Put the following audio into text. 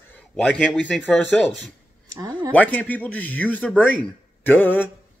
Why can't we think for ourselves? I don't know. Why can't people just use their brain? Duh.